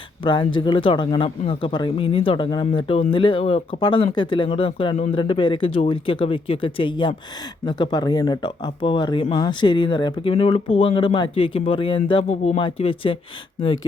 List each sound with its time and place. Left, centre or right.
0.3 s speech: centre